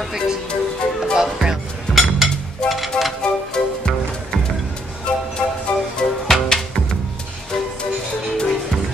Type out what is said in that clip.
Perfect above ground.